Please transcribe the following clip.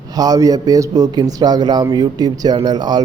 Have a Facebook, Instagram, YouTube channel. All.